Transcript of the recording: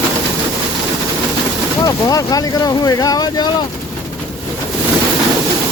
ચાલો, ભર ખાલી કરો. હું આવા દે, હાલો.